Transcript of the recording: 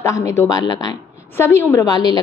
सप्ताह में 2 बार लगाएं। सभी उम्र वाले।